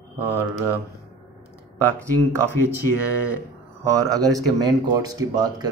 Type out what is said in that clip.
और पैकेजिंग काफ़ी अच्छी है। और अगर इसके मेन कॉर्ड्स की बात करें।